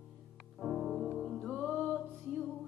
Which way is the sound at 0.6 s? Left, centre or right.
Centre.